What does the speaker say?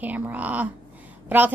Camera. But I'll